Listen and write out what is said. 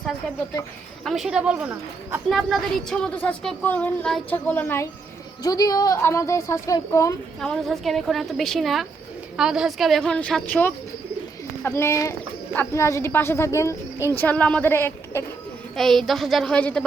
Subscribe করতে, আমি সেটা বলবো না। আপনি আপনাদের ইচ্ছা মতো সাবস্ক্রাইব করবেন, না ইচ্ছা করলে নাই। যদিও আমাদের সাবস্ক্রাইব কম, আমাদের সাবস্ক্রাইব এখন এত বেশি না, আমাদের সাবস্ক্রাইব এখন 700। আপনারা যদি পাশে থাকেন ইনশাল্লাহ আমাদের এই 10,000 হয়ে যেতে পারে।